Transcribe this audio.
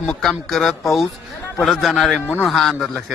मुक्काम करत पाऊस पडत जाणार आहे, म्हणून हा अंदाज लक्षात.